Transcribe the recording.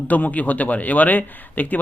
ঊর্ধ্বমুখী হতে পারে। এবারে দেখতে।